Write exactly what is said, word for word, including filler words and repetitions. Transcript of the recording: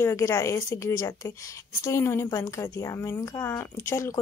वगैरह ऐसे गिर जाते, इसलिए इन्होंने बंद कर दिया। मैंने कहा चल।